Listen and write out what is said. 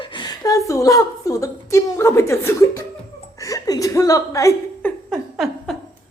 ถ้าสูล็อก สูต้องจิ้มเข้าไปจนสุด ถึงจะล็อกได้